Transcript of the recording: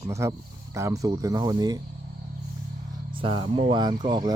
นะครับ ตามสูตรเลยเนาะวันนี้ 3เมื่อวานก็ออกแล้ว